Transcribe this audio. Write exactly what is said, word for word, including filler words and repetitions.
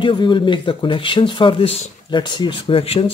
We will make the connections for this. Let's see its connections.